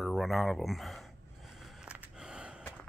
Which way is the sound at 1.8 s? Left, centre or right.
Centre.